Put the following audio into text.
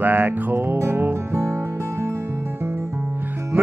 Black hole.